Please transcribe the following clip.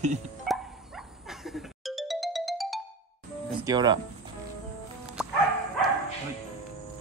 スケオラ。